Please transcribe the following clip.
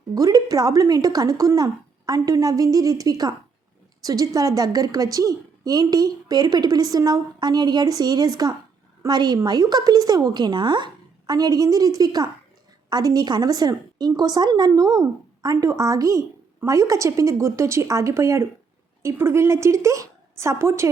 గురుడి problem ఏంటో కనుక్కుందాం అంటూ నవ్వింది రిత్విక. సుజిత్ వాళ్ళ దగ్గరికి వచ్చి ఏంటి పేరు పెట్టి పిలుస్తున్నావు అని అడిగాడు సీరియస్గా. మరి మయూక పిలిస్తే ఓకేనా అని అడిగింది రిత్విక. అది నీకు అనవసరం, ఇంకోసారి నన్ను అంటూ ఆగి మయూక చెప్పింది గుర్తొచ్చి ఆగిపోయాడు. ఇప్పుడు వీళ్ళని తిడితే సపోర్ట్.